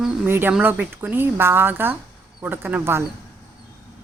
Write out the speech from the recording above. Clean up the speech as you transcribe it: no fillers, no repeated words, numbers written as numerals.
మీడియంలో పెట్టుకుని బాగా ఉడకనివ్వాలి.